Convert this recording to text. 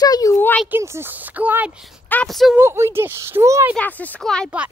Sure you like and subscribe. Absolutely destroy that subscribe button.